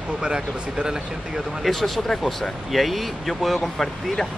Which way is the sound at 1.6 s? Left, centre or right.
Centre.